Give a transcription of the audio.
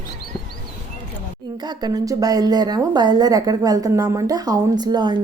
ఇంకా అక్కడ నుంచి బయలుదేరాము. బయలుదేరి ఎక్కడికి వెళ్తున్నామంటే హౌన్స్లో అని.